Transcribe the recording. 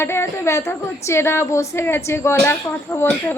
এত ব্যথা করছে না, বসে গেছে গলা, কথা বলতে।